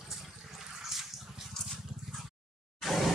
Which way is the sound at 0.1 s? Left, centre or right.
Centre.